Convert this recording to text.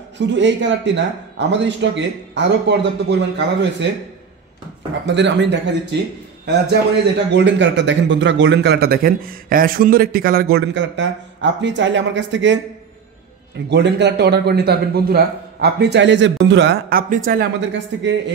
শুধু এই কালারটি না, আমাদের স্টকে আরও পর্যাপ্ত পরিমাণ কালার রয়েছে, আপনাদের আমি দেখা দিচ্ছি। যেমন এই যেটা গোল্ডেন কালারটা দেখেন বন্ধুরা, গোল্ডেন কালারটা দেখেন, সুন্দর একটি কালার গোল্ডেন কালারটা। আপনি চাইলে আমার কাছ থেকে গোল্ডেন কালারটা অর্ডার করে নিতে পারবেন বন্ধুরা। আপনি চাইলে আমাদের কাছ থেকে।